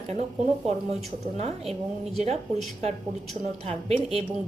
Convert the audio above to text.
কেন, কোনো কর্মই ছোট না এবং নিজেরা পরিষ্কার পরিচ্ছন্ন থাকবেন এবং।